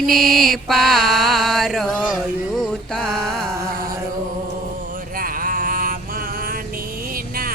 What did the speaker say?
ને પાર ઉતારો. રામની.